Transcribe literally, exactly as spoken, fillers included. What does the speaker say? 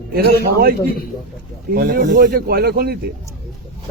এরা সবাই কি ইনজিওর্ড হয়েছে কয়লা খনিতে?